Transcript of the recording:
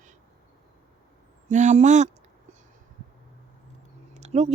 งามมาก ลูก